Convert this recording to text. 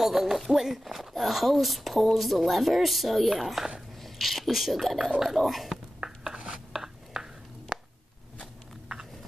When the host pulls the lever, so yeah, you should get it a little.